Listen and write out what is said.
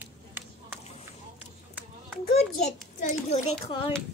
Good yet, unicorn.